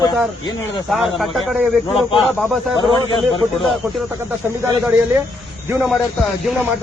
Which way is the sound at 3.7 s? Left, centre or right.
Centre.